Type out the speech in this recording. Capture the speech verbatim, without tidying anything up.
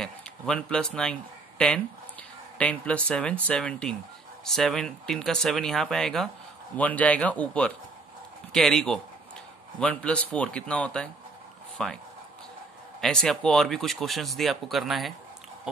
One plus nine ten, ten plus seven seventeen, seventeen का seven यहाँ पे आएगा, वन जाएगा ऊपर कैरी को। One plus four कितना होता है? फाइव। ऐसे आपको और भी कुछ क्वेश्चंस दिए, आपको करना है।